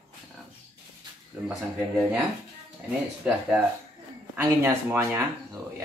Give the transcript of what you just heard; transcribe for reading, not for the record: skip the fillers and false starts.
Nah, belum pasang grendelnya. Ini sudah ada anginnya semuanya. Oh ya.